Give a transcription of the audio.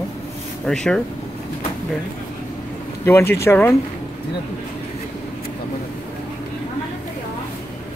Are you sure? Okay. You want chicharon? Hindi na to. Tama na.